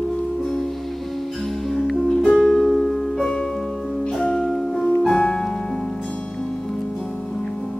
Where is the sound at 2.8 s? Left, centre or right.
Centre.